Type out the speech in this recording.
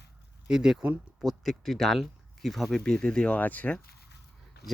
এই দেখুন প্রত্যেকটি ডাল কিভাবে বেঁধে দেওয়া আছে।